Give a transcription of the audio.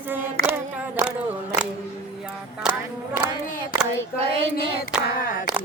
છે પેટ દડો લઈ. આ કાનુડાને કઈ કઈને થાકી.